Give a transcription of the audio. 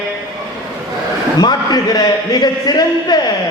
மாற்றுகிற மிகச் சிறந்த.